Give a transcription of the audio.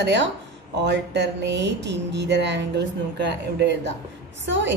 അറിയാം, alternate interior angles നമുക്ക് ഇവിടെ എഴുതാം. സോ